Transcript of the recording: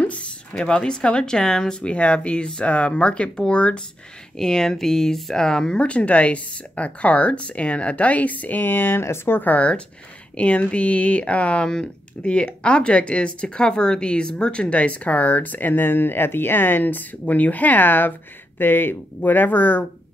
We have all these colored gems. We have these market boards and these merchandise cards and a dice and a scorecard. And the object is to cover these merchandise cards, and then at the end, when you have whatever